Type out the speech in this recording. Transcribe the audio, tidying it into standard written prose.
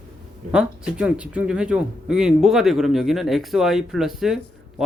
어? 집중 좀 해줘. 여기 뭐가 돼? 그럼 여기는 xy 플러스.